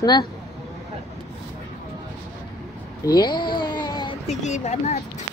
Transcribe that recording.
Na. Yeah! Sige, banat.